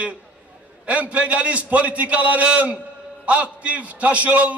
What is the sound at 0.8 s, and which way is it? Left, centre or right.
A man's voice, right.